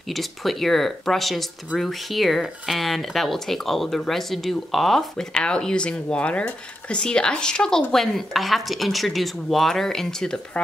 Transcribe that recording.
You just put your brushes through here and that will take all of the residue off without using water. Because see, I struggle when I have to introduce water into the